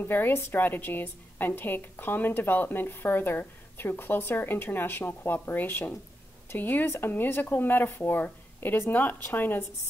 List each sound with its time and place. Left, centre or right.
0.0 s a woman's voice: left